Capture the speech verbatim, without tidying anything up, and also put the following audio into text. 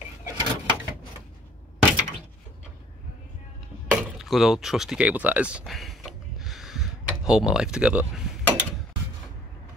Good old trusty cable ties. Hold my life together.